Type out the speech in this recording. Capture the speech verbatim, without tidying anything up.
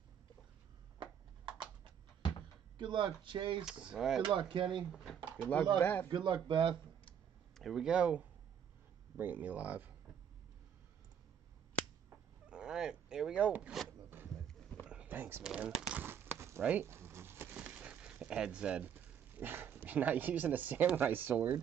Good luck, Chase. All right. Good luck, Kenny. Good luck, Good luck, Beth. Good luck, Beth. Here we go. Bring it me alive. All right, here we go. Thanks, man. Right? Mm-hmm. Ed said, you're not using a samurai sword.